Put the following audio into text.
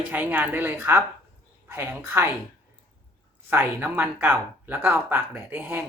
ใช้งานได้เลยครับ แผงไข่ ใส่น้ำมันเก่า แล้วก็เอาตากแดดให้แห้ง